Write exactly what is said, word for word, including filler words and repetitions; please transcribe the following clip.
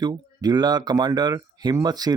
જિલ્લા કમાન્ડર હિંમતસિંહ.